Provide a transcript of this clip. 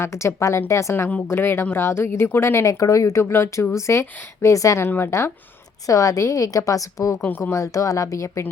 నాకు చెప్పాలంటే అసలు నాకు ముగ్గులు వేయడం రాదు. ఇది కూడా నేను ఎక్కడో యూట్యూబ్లో చూసే వేశానమాట. సో అది ఇంకా పసుపు కుంకుమలతో అలా బియ్యపిండి.